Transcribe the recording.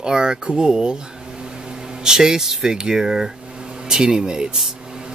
Our cool chase figure Teenymates.